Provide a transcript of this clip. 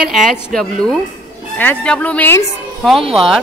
HW. HW means homework.